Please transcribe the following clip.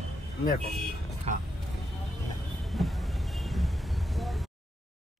मेको। हाँ।